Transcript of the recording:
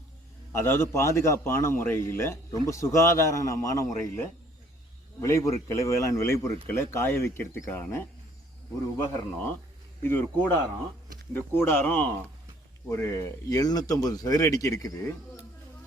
அதாவது பாதுகாப்பான முறையில், ரொம்ப சுகாதாரமான முறையில் விளைபொருட்களை, வேளாண் விளைபொருட்களை காய வைக்கிறதுக்கான ஒரு உபகரணம். இது ஒரு கூடாரம். இந்த கூடாரம் ஒரு 750 சதுர அடிக்கு இருக்குது.